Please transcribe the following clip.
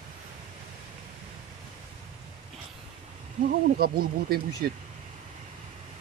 Nakaw, nakabulbul pa yung buwisit.